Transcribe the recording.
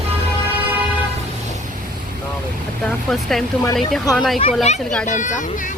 आता first time तुम्हाला इथे हॉर्न ऐकवला असेल गाड्यांचा.